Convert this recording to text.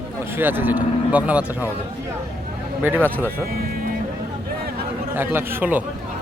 ও শুয়ে আছে যেটা বকনা বাচ্চা সম্ভবত, বেটি বাচ্চা দর্শক। 1,16,000।